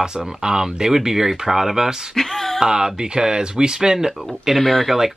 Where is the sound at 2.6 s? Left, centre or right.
Right.